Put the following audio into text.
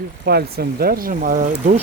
Пальцем держимо, а душ.